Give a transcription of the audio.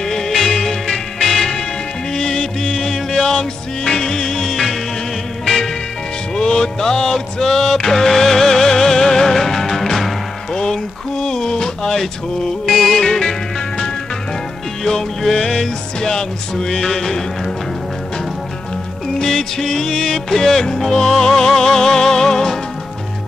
你的良心受到责备，痛苦哀愁永远相随。你欺骗我。